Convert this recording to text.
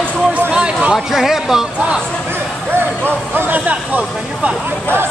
Watch your head bump. Oh, that's not close, man. You're fine.